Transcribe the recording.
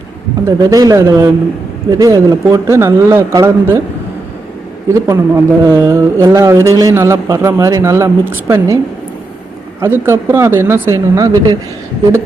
அந்த விதையில் அதை விதையை அதில் போட்டு நல்லா கலந்து இது பண்ணணும். அந்த எல்லா விதைகளையும் நல்லா படுற மாதிரி நல்லா மிக்ஸ் பண்ணி அதுக்கப்புறம் அதை என்ன செய்யணும்னா, விதை எடுத்து.